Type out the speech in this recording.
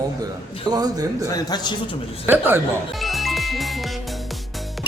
나오는데. 이거 해도 되는데. 사장님 다시 취소 좀 해주세요. 됐다 임마.